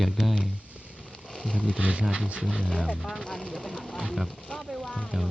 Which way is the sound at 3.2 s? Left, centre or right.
Centre.